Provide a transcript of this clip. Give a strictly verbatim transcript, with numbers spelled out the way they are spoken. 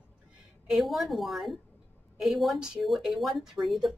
A one one, A one two, A one three, the